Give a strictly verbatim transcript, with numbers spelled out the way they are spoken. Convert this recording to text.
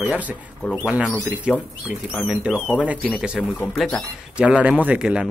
Con lo cual la nutrición, principalmente los jóvenes, tiene que ser muy completa. Ya hablaremos de que la